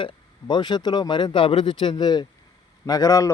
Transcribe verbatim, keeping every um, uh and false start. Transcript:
భవిష్యత్తులో మరింత అభివృద్ధి చెందే నగరాల్లో.